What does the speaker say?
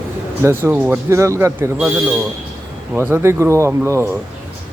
Plus ఒరిజినల్గా తిరుపతిలో వసతి గృహంలో.